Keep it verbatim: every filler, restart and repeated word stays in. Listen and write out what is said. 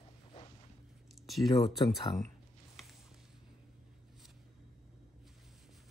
肌肉正常。